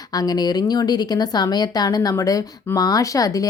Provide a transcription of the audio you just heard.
അങ്ങനെ എറിഞ്ഞുകൊണ്ടിരിക്കുന്ന സമയത്താണ് നമ്മുടെ മാഷ് അതിലെ.